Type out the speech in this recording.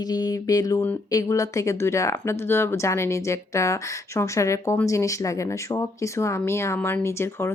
Balloon এগুলা থেকে দূরে। আপনাদের তো জানেনই যে একটা সংসারে কম জিনিস লাগে না, সব কিছু আমি আমার নিজের খরচ।